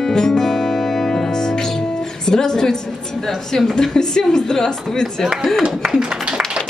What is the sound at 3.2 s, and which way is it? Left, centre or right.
A woman's voice, centre.